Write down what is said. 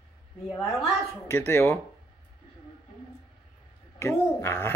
Me llevaron a eso. ¿Quién te llevó? Tú. Ah.